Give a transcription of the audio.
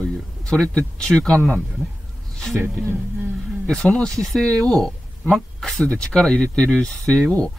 それって中間なんだよね、姿勢的に。で、その姿勢を、マックスで力入れてる姿勢を。